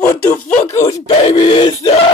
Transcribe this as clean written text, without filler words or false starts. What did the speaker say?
What the fuck, whose baby is that?